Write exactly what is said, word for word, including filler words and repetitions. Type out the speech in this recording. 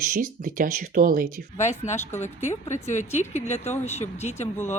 Шість дитячих туалетів. Весь наш колектив працює тільки для того, щоб дітям було.